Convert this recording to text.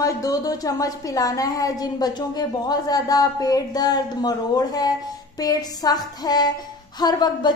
2-2 चम्मच पिलाना है। जिन बच्चों के बहुत ज़्यादा पेट दर्द, मरोड़ है, पेट सख्त है, हर वक्त।